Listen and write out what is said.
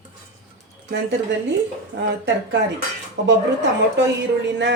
ನಂತರದಲ್ಲಿ ತರಕಾರಿ. ಒಬ್ಬೊಬ್ಬರು ಟೊಮೊಟೊ, ಈರುಳ್ಳಿನ.